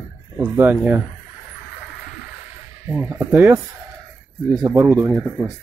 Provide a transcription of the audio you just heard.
Здание АТС. Здесь оборудование такое.